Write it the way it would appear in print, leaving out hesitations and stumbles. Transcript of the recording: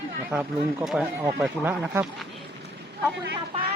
นะครับ ลุงก็ไปออกไปธุระนะครับ ขอบคุณค่ะป้า